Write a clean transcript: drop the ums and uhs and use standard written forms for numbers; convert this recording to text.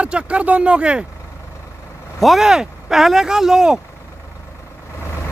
चक्कर दोनों के हो गए, पहले का लो।